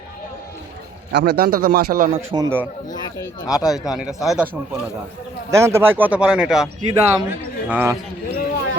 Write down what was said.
আপনার ধানটা তো মাশাআল্লাহ অনেক সুন্দর, 28 ধান, এটা চাহিদা সম্পন্ন ধান। দেখেন তো ভাই কত পারেন এটা? কি দাম? হ্যাঁ।